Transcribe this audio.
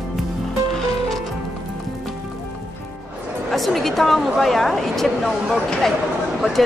Asenoki tang anguba ya Egypt nung Morgilite Hotel.